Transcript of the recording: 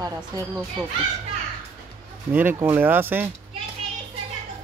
Para hacer los sopes. Miren cómo le hace.